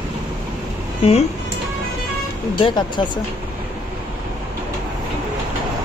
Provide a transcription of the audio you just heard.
देख अच्छा से।